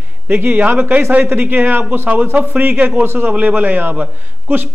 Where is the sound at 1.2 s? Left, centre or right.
Right.